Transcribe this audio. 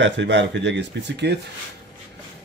Lehet, hogy várok egy egész picikét.